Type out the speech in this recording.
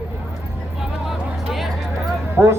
ผู้